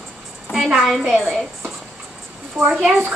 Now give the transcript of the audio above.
And I'm Bailey. The forecast.